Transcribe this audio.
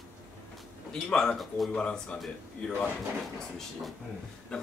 で、今はなんかこういうバランス感でいろいろあって飲んだりとかするし、なんか。